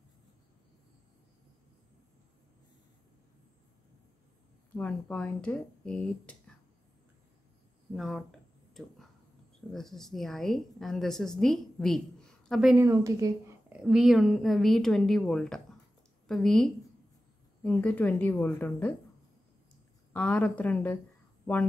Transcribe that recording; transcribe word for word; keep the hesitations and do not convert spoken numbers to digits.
One point eight nought two. So this is the I and this is the V. അപ്പോൾ ഇനി നോക്കിക്കേ, V V twenty volt. അപ്പോൾ V നിങ്ങൾക്ക് twenty volt ഉണ്ട്. R എത്ര ഉണ്ട്? One.